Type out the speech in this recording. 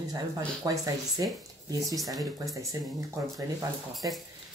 Ne savait pas de quoi il s'agissait. Bien sûr, il savait de quoi il s'agissait, mais il ne comprenait pas le contexte.